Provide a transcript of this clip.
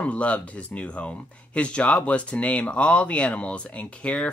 Loved his new home. His job was to name all the animals and care